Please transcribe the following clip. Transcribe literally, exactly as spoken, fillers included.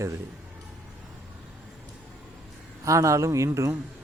ஆனாலும் இன்றும்.